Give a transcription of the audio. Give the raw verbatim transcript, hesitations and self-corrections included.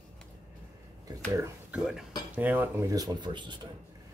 Because they're good. You know what? Let me do this one first this time.